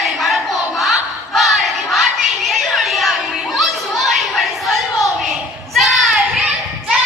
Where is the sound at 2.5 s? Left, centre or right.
Centre.